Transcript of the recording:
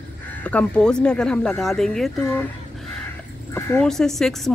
compose में अगर हम लगा देंगे तो 4 से 6